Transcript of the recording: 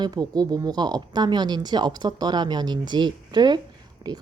보고 뭐뭐가 없다면인지 없었더라면인지를 우리가.